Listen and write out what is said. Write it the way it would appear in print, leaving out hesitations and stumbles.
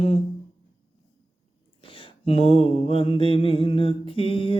മൂവന്തി മിനുക്കിയ.